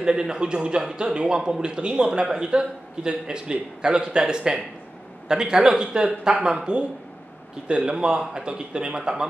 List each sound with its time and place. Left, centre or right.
0.0 s a man's voice: centre